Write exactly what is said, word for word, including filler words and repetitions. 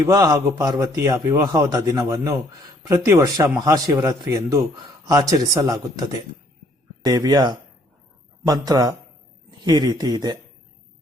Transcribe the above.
ಶಿವ ಹಾಗೂ ಪಾರ್ವತಿಯ ವಿವಾಹದ ದಿನವನ್ನು ಪ್ರತಿ ವರ್ಷ ಮಹಾಶಿವರಾತ್ರಿ ಎಂದು ಆಚರಿಸಲಾಗುತ್ತದೆ. ದೇವಿಯ ಮಂತ್ರ ಈ ರೀತಿ ಇದೆ.